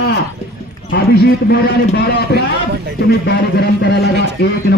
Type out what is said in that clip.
अभिजित मोरे आणि बाळा अपराध, तुम्ही बारी गरम करायला लागा. एक.